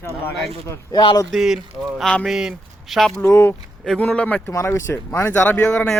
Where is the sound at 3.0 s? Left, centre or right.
Centre.